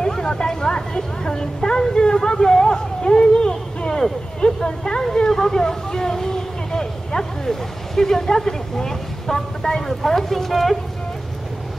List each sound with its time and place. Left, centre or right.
0.0 s a woman's voice: left
5.3 s speech: centre
9.8 s speech: centre